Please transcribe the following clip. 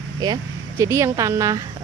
Ya. Jadi yang tanah